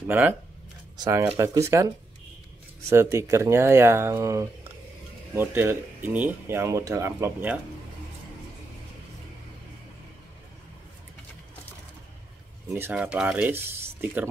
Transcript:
Gimana? Sangat bagus kan? Stikernya yang model ini, yang model amplopnya. Ini sangat laris, stiker.